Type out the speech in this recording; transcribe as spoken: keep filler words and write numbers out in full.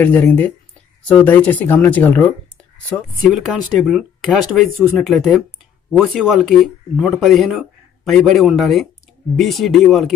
జరిగింది. సో దయచేసి గమనించగలరు. So civil constable caste wise చూసినట్లయితే ఓసీ వాళ్ళకి నూట పదిహేను పైబడి ఉండాలి, బీసీడీ వాళ్ళకి.